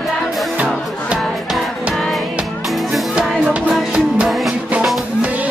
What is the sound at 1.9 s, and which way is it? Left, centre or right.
Music, centre.